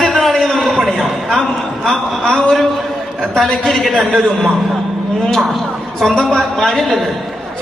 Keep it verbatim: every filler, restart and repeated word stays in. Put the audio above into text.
വേണമെങ്കിൽ നമുക്ക് പണിയാം. ആ ആ- ആ ഒരു തലയ്ക്കിരിക്കട്ടെ എന്റെ ഒരു ഉമ്മ. ഉമ്മ. സ്വന്തം ഭാ- ഭാര്യയല്ലല്ലേ?